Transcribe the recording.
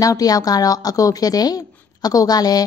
နောက်တစ်ယောက်ကတော့ အကိုဖြစ်တယ်။ အကိုကလည်း